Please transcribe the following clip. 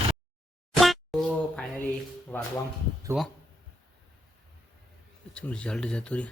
તો ફાઇનલી વાગવામાં જુઓ, રિઝલ્ટ જતું રહ્યું.